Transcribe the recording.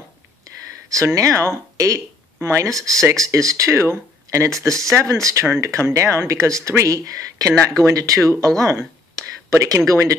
So now 8 minus 6 is 2, and it's the 7's turn to come down because 3 cannot go into 2 alone. But it can go into